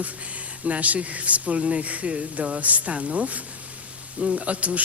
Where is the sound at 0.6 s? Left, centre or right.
Right.